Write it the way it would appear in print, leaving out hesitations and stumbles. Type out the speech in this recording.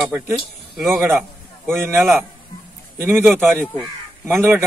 కాబట్టి లోగడ పోయిన నెల 8వ తారీఖు మండల.